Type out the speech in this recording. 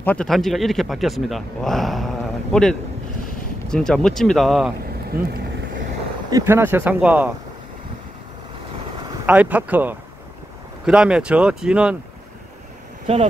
아파트 단지가 이렇게 바뀌었습니다. 와, 올해 진짜 멋집니다. 이 편한 세상과 아이파크, 그 다음에 저 뒤는 전화.